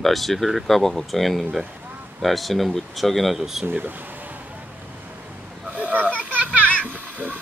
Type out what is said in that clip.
날씨 흐릴까봐 걱정했는데 날씨는 무척이나 좋습니다.